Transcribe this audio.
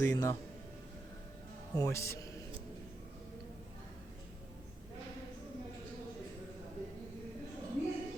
Ось.